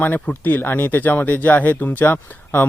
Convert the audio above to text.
फुटतील आणि त्याच्यामध्ये जे आहे तुमच्या.